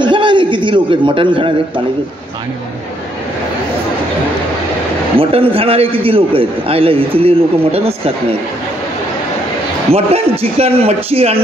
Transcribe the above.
खाणारे किती लोक आहेत? मटण खाणारे, पाणी, मटण खाणारे किती लोक आहेत? आयला, इथले लोक मटणच खात नाहीत. मटण, चिकन, मच्छी.